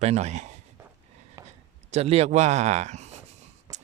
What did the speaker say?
ไปหน่อย จะเรียกว่า